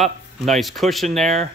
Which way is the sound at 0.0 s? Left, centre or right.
Centre.